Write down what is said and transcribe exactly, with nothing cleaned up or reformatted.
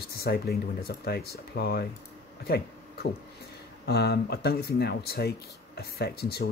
Disabling the Windows updates, apply. Okay, cool. Um, I don't think that will take effect until